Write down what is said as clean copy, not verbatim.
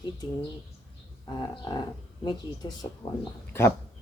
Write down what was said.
คิดถึง แม่ชีทศพรมา ครับ